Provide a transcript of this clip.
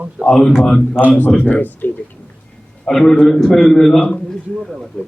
ఆవిర్భావానికి నాంది పలికారు. అటువంటి వ్యక్తి పేరు మీద.